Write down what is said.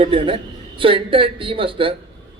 So entire team ಅಷ್ಟೇ.